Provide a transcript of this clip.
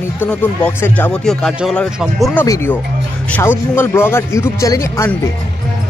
নিত্য নতুন বক্সের যাবতীয় কার্যকলাপের সম্পূর্ণ video south Bengal blogger YouTube চ্যানেলই আনবে।